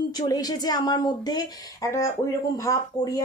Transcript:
চলে এসেছে আমার মধ্যে, একটা ওই রকম ভাব। কোরিয়ান।